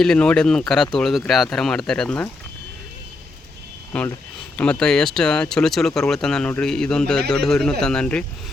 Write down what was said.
ಇಲ್ಲಿ ನೋಡಿ ಅದನ್ನ ಕರ ತೊಳ್ಬೇಕ್ರಿ, ಆ ಥರ ಮಾಡ್ತಾರೆ ಅದನ್ನ ನೋಡ್ರಿ. ಮತ್ತು ಎಷ್ಟು ಚಲೋ ಚಲೋ ಕರುಗಳು ತಂದ ನೋಡ್ರಿ. ಇದೊಂದು ದೊಡ್ಡ ಹೋರಿನೂ ತಂದಾನ್ರಿ.